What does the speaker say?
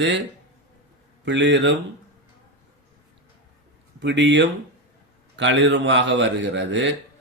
பிளிரும் பிடியும் களிறுமாக வருகிறது.